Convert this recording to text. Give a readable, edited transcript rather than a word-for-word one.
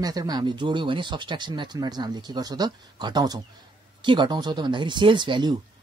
मेथडमा हामीले जोड्यौँ भने सब्सट्र्याक्सन मेथडमा चाहिँ हामीले के गर्छौँ त? घटाउँछौँ। के घटाउँछौँ त भन्दाखेरि सेल्स भ्याल्यु।